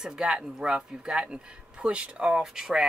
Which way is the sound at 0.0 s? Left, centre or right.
Centre.